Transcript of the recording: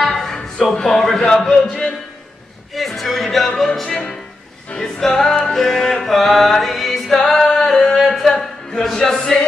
So pour a double gin, here's to your double chin. You start the party, start a tap, 'cause you're